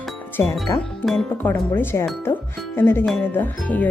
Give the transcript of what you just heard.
ചേർക്കാം. ഞാനിപ്പോൾ കുടംപുളി ചേർത്തു. എന്നിട്ട് ഞാനിത് ഈ